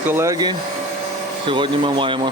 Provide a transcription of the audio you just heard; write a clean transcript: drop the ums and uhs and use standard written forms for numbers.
Колеги, сьогодні ми маємо